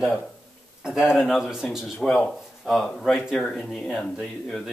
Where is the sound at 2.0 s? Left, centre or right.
Centre.